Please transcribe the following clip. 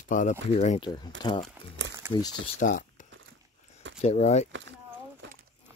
Spot up here, ain't there? Top. Needs to stop. Is that right? No.